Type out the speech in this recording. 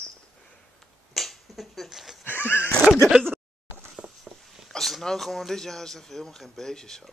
Als het nou gewoon dit jaar is even helemaal geen beestjes zo.